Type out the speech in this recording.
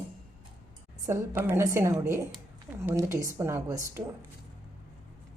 ಸ್ವಲ್ಪ ಮೆಣಸಿನ ಹುಡಿ 1 ಟೀ ಸ್ಪೂನ್ ಆಗುವಷ್ಟು.